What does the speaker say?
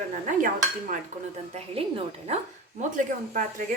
ಯಾವ ರೀತಿ ಮಾಡ್ಕೊಳೋದಂತ ಹೇಳಿ ನೋಡೋಣ. ಮೊದಲಿಗೆ ಒಂದು ಪಾತ್ರೆಗೆ.